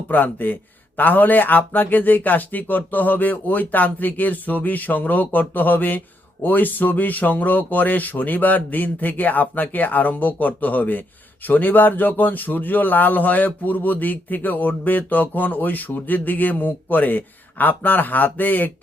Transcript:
প্রান্তে। তাহলে আপনাকে যে কাজটি করতে হবে, ওই তান্ত্রিকের ছবি সংগ্রহ করতে হবে। ওই ছবি সংগ্রহ করে শনিবার দিন থেকে আপনাকে আরম্ভ করতে হবে। শনিবার যখন সূর্য লাল হয়ে পূর্ব দিক থেকে উঠবে, তখন ওই সূর্যের দিকে মুখ করে আপনার হাতে একটি